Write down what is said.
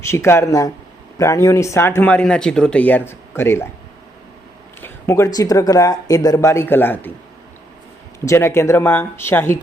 શિકારના, પ્રાણીઓની સાંઠમારીના ચિત્રો તૈયાર કરેલા. મુગલ ચિત્રકલા એ દરબારી કલા હતી, જેના કેન્દ્રમાં શાહી.